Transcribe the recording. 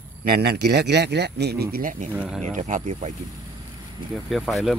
นั่นนั่นกินแล้วกินแล้วกินแล้วนี่นี่กินแล้วนี่ สภาพเพี้ยไฟกิน เพลี้ยไฟเริ่ม